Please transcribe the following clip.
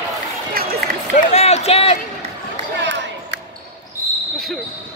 That was insane. Turn around, Chad.